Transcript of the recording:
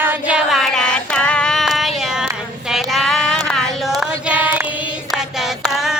જવાડા થાય, હંસલા હાલો જઈ સતસંગ.